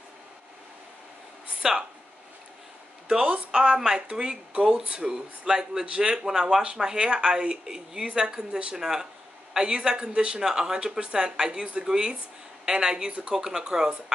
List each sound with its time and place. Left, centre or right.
1.6 s speech: centre
3.1 s speech: right